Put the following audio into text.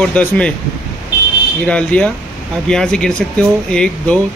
और 10 में ये डाल दिया। आप यहाँ से गिन सकते हो 1 2।